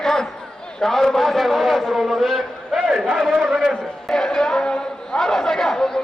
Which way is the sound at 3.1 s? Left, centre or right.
Centre.